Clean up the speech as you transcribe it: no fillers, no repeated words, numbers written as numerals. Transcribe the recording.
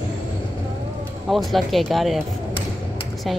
I was lucky I got it at